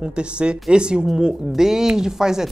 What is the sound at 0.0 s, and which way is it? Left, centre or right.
Speech, right.